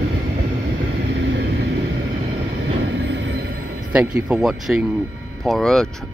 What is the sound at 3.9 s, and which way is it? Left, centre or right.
Speech, centre.